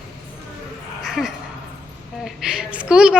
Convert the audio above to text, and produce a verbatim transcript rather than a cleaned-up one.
ಸ್ಕೂಲ್ಗೆ.